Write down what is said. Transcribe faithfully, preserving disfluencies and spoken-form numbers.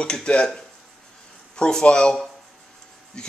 Look at that profile. You